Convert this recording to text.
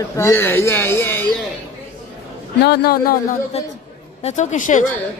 Yeah. No. They're talking shit.